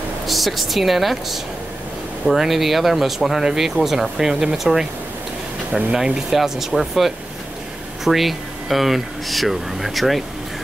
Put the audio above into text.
16NX or any of the other most 100 vehicles in our pre-owned inventory, our 90,000 square foot pre-owned showroom. That's right.